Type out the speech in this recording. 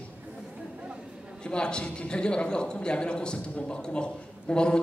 Ntibacika intege, baravuga ko byamera kose tugomba kubaho. Ngo.